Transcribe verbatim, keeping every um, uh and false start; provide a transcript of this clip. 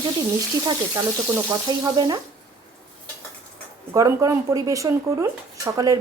যদি মিষ্টি থাকে তাহলে তো কোনো কথাই হবে না। গরম গরম পরিবেশন করুন। সকালের।